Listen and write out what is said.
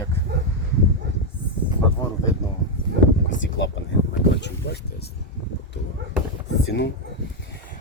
Як з надвору видно, ось ці клапани накачують, бачите, ось, тобто стіну.